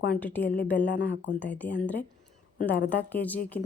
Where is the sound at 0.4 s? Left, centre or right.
Left.